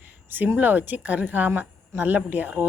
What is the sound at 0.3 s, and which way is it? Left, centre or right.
Speech, right.